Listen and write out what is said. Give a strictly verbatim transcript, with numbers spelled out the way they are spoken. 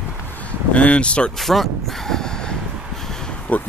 And start the front. Work.